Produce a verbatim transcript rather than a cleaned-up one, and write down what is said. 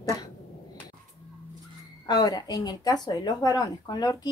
Ahora, en el caso de los varones con la horquilla,